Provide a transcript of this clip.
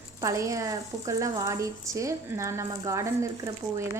பழைய பூக்கள்லாம் வாடிடுச்சு. நான் நம்ம கார்டனில் இருக்கிற பூவே தான்.